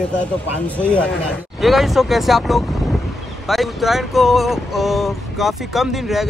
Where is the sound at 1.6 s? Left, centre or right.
Centre.